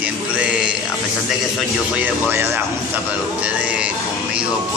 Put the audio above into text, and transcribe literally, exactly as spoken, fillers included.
Siempre, a pesar de que soy, yo soy de por allá de la Junta, pero ustedes conmigo.